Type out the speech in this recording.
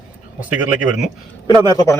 First ഗിയറിലേക്ക് വരുന്നു. പിന്നെ അത് നേരത്തെ പറഞ്ഞ.